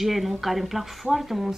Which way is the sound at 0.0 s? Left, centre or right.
Centre.